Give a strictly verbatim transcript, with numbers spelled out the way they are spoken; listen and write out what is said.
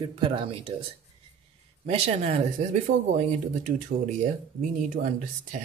Parameters. Mesh analysis. Before going into the tutorial, we need to understand.